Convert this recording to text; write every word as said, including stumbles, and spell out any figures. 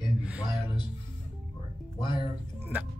Can be wireless or wired. Nou,